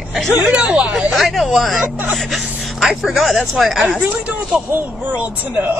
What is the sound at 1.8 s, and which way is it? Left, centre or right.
Speech, right.